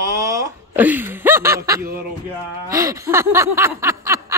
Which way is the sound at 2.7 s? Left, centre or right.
Centre.